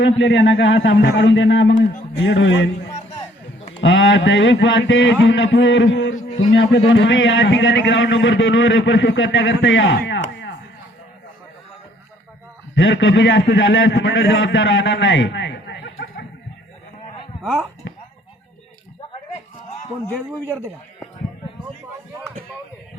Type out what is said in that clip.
Player यांना का हा सामना काढून देणार, मग वेळ होईल. दैविक बांते जीवनापूर. तुम्ही आपले दोन तुम्ही या ठिकाणी ग्राउंड नंबर 2 वर रेफर करण्याकरता या. जर कमी जास्त झाल्यास मंडळ जबाबदार राहणार नाही. हा, कोण जजबू विचारते का?